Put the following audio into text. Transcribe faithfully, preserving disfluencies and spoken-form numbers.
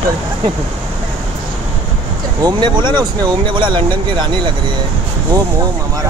ओम ने बोला ना, उसने ओम ने बोला लंदन की रानी लग रही है। ओम ओम हमारा।